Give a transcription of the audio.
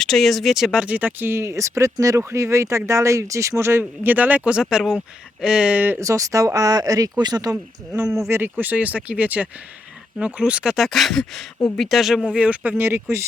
Jeszcze jest, wiecie, bardziej taki sprytny, ruchliwy i tak dalej. Gdzieś może niedaleko za Perłą został, a Rikuś, no to, no mówię, Rikuś to jest taki, wiecie, no kluska taka ubita, że mówię, już pewnie Rikuś